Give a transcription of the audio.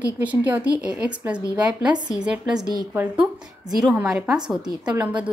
Equation क्या होती है, ax plus by plus cz plus d equal to 0 हमारे पास होती है। तब लंबवत।